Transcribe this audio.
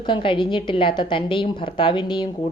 കഴിഞ്ഞിട്ടില്ലാത്ത തന്റെയും ഭർത്താവിന്റെയും.